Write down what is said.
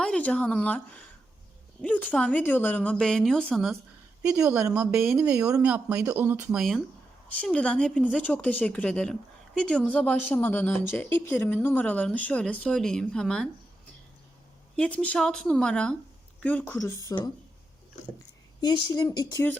Ayrıca hanımlar, lütfen videolarımı beğeniyorsanız videolarıma beğeni ve yorum yapmayı da unutmayın. Şimdiden hepinize çok teşekkür ederim. Videomuza başlamadan önce iplerimin numaralarını şöyle söyleyeyim hemen. 76 numara gül kurusu, yeşilim 200.